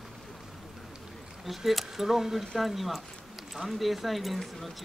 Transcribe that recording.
そしてストロングリターンにはサンデーサイレンスの。